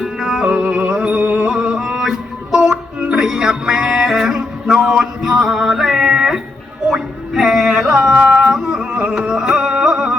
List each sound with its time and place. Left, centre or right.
0.0 s music: centre
0.5 s music: centre
8.1 s music: centre